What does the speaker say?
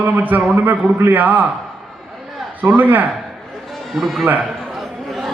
முதலமைச்சர் ஒண்ணுமே கொடுக்கலையா? சொல்லுங்க. கொடுக்கல.